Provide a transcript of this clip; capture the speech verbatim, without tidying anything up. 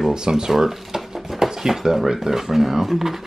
Of some sort. Let's keep that right there for now. Mm-hmm.